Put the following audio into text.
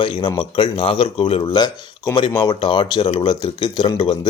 இன மக்கள் நாகர்கோவிலில் உள்ள குமரி மாவட்ட ஆட்சியர் அலுவலகத்திற்கு திரண்டு வந்து.